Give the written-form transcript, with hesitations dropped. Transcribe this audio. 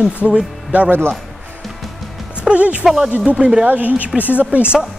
Fluid da Redline. Mas para a gente falar de dupla embreagem, a gente precisa pensar